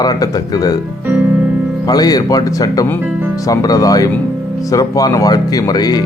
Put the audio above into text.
பாராட்டத்தக்கது. பழைய ஏற்பாட்டு சட்டமும் சம்பிரதாயமும் சிறப்பான வாழ்க்கை முறையை